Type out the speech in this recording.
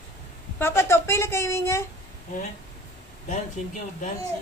பாப்பா தொப்பையில கை வைங்க. டான்ஸ் எங்கே ஒரு டான்ஸ்.